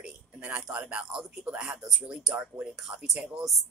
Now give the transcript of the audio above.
And then I thought about all the people that have those really dark wooden coffee tables.